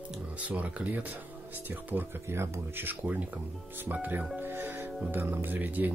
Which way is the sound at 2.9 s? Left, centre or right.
Right.